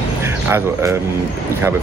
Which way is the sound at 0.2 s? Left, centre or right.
Centre.